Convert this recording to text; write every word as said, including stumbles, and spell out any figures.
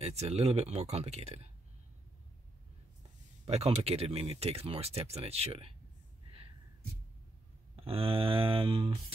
It's a little bit more complicated. By complicated, I mean it takes more steps than it should. Um,